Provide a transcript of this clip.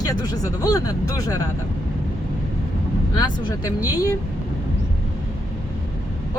Я дуже задоволена, дуже рада. У нас вже темніє.